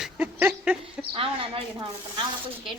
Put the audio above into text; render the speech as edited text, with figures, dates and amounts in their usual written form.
આવણા નળિયું હાવણું, પણ હાવણું કોઈ.